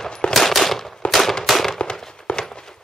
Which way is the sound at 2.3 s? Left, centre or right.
Left.